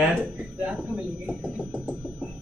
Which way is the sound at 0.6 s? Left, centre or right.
Right.